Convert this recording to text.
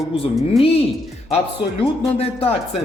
Кузов. Ні, абсолютно не так. Це